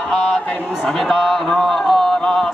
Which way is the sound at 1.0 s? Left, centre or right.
Centre.